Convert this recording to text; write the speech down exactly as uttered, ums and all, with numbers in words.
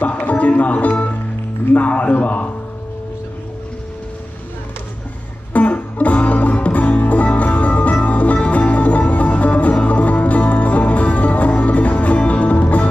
Tak a teď jedna náladová.